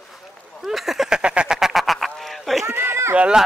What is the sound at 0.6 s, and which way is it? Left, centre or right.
Speech, centre.